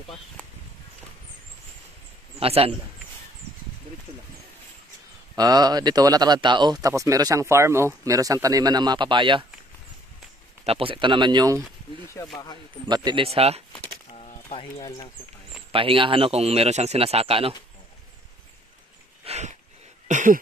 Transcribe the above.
Asan? Diretso lang. Ah, dito wala talaga tao. Tapos meron siyang farm, oh. Meron siyang taniman ng mga papaya. Tapos ito naman yung Hindi siya bahay. Batilis, ha. Pahingahan lang siya, pahinga. Pahingahan, no, kung meron siyang sinasaka, no.